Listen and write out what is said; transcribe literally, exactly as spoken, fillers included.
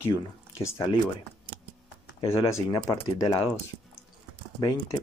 Veintiuno, que está libre. Eso le asigna a partir de la dos. veinte.